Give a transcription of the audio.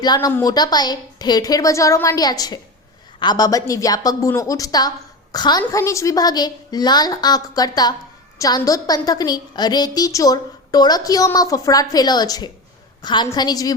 રેપલાના મોટા પાયે ઠેર ઠેર બજારો માંડ્યા છે. આ બાબતની વ્યાપક ગુનો ઉઠતા ખાન ખનીજ વિભાગે લાલ આંખ કરતા ચાંદોદ પંથકની રેતી ચોર ટોળકીઓમાં ફફડાટ ફેલાયો છે. ખાન ખનીજ.